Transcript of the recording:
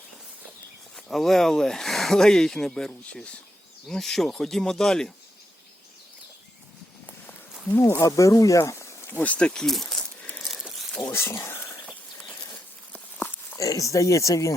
Але я їх не беру щось. Ну що, ходімо далі. Ну, а беру я ось такі. Ось він. Здається, він.